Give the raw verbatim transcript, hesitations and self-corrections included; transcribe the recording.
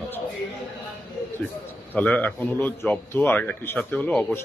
ঠিক আছে, তাহলে এখন হলো জব্দ আর একই সাথে হলো অবসর।